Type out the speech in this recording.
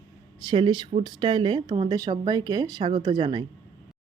শেলিশ food স্টাইলে তোমাদের সবাইকে স্বাগত জানাই।